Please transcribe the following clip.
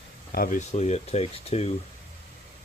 Obviously it takes two.